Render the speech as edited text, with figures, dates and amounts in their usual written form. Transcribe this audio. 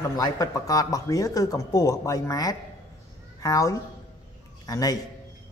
តម្លៃពិតប្រាកដរបស់វាគឺកម្ពស់3ម៉ែត្រហើយអានេះ។